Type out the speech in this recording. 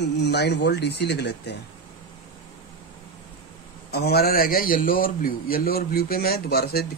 9 volt DC लिख लेते हैं। अब हमारा रह गया येलो और ब्लू। येलो और ब्लू पे मैं दोबारा से।